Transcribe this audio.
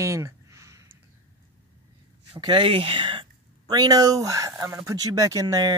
Okay, Reno, I'm going to put you back in there.